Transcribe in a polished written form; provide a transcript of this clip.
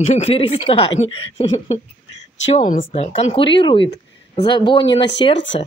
Ну перестань. Че он конкурирует за Бонни на сердце?